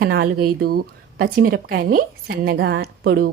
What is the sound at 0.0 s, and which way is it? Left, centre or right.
A woman's voice, right.